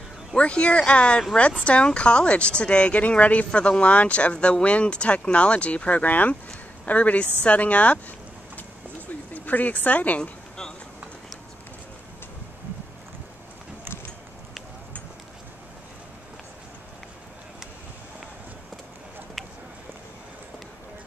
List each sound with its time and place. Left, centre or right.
0.4 s speech: left
9.3 s speech: left